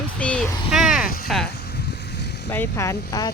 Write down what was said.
4 5 ค่ะ ใบผานตา